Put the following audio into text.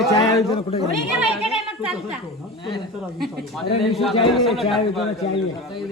चाय कुठे? होळी केव्हा एका टायमात चालता. अरे निशू, चाय चाय चाय.